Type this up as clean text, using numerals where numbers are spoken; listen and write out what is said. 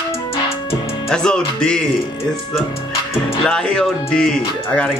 That's OD. It's nah, he OD. I gotta.